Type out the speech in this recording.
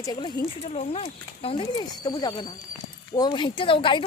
এগুলো হিংসুটে লোক নয়, কেমন দেখেছিস? তবু যাবে না ও, হেঁটে যাবো গাড়িটা।